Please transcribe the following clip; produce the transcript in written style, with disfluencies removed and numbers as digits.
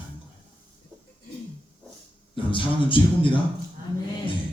거예요. 여러분, 사랑은 최고입니다. 아멘. 네.